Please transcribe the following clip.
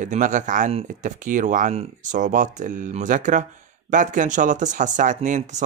دماغك عن التفكير وعن صعوبات المذاكرة. بعد كده إن شاء الله تصحى الساعة 2.